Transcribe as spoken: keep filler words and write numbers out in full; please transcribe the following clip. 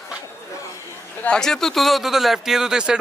अक्षय तू तू तो तू तो लेफ्ट ही है, तू तो इस साइड।